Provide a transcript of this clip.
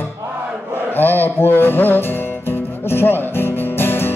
Hard work. Hard work. Let's try it.